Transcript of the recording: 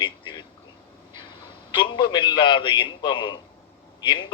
இனித்திருக்கும். துன்பமில்லாத இன்பமும்.